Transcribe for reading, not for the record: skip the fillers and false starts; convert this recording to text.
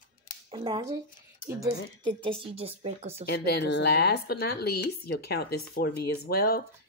Imagine you just did this, you just sprinkle some. And then last but not least, you'll count this for me as well.